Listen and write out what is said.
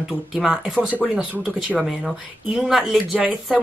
Tutti, ma è forse quello in assoluto che ci va meno, in una leggerezza.